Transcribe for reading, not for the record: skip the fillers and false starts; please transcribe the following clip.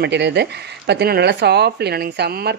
Material இது பார்த்தீங்கன்னா நல்லா சாஃப்ட் லினன். நீங்கள் சம்மர்.